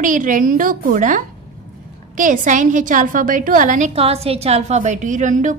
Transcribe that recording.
ఈ రెండు కూడా, okay, sine h alpha by two అలానే cos h alpha by two, ఈ రెండు.